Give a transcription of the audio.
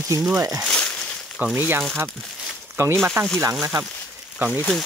จริงด้วย กล่องนี้ยังครับ กล่องนี้มาตั้งทีหลังนะครับ กล่องนี้เพิ่ง